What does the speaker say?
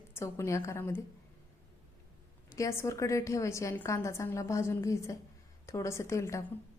चौकोनी आकारामध्ये. गॅसवर कढई ठेवायची आणि कांदा चांगला भाजून घ्यायचा आहे थोडंसं तेल टाकून.